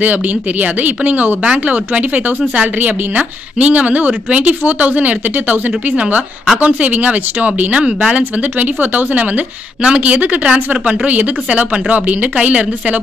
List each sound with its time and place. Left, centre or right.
0.0 s speech: right
1.4 s a woman's voice: right
8.2 s speech: right
9.9 s a woman's voice: right